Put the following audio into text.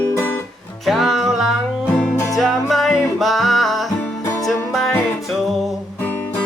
คราวหลัง จะไม่มา จะไม่โทร